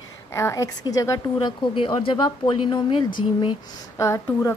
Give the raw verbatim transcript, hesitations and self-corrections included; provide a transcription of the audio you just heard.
X की जगह to रखोगे, और जब आप पॉलिनोमियल जी में टू रख।